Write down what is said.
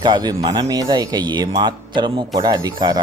అవి మన మీద ఇక ఏమాత్రము కూడా అధికారాన్ని.